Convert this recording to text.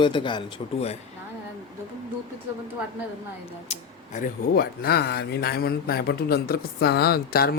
तर काय छोटू आहे. नाही नाही, जो पण दूध पितो पण तो वाटणारच नाही. अरे हो वाटणार, मी नाही म्हणत नाही, पण तू नंतर कसं जाणार 4.